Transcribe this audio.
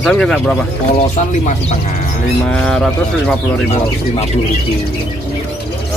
Kena berapa? Polosan 5,5. 550.000. 550.000.